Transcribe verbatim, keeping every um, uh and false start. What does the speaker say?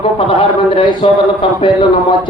పదహారు మంది రైతు సోదరులు తమ పేర్లు నమోదు.